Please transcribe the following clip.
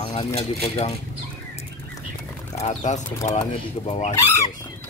Tangannya dipegang ke atas, kepalanya di kebawahan guys.